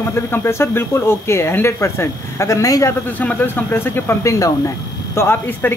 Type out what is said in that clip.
मतलब कंप्रेसर बिल्कुल ओके है 100%। अगर नहीं जाता तो इसका मतलब इस कंप्रेसर की पंपिंग डाउन है। तो आप इस तरीके।